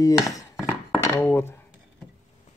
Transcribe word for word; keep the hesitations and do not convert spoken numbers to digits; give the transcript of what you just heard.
Есть. Вот.